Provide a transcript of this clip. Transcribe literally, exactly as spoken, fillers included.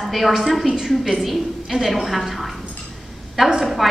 They are simply too busy and they don't have time. That was surprising.